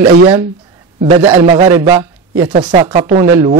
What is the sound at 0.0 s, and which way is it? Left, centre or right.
A man's voice, centre.